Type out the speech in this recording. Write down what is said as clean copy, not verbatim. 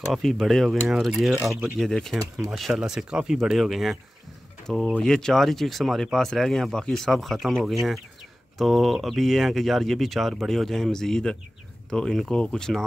काफ़ी बड़े हो गए हैं। और ये अब ये देखें माशाल्लाह से काफ़ी बड़े हो गए हैं। तो ये 4 ही चिक्स हमारे पास रह गए हैं, बाकी सब ख़त्म हो गए हैं। तो अभी ये है कि यार ये भी 4 बड़े हो जाएं मज़ीद, तो इनको कुछ नाम।